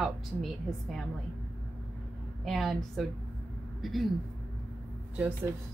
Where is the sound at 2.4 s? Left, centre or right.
Centre.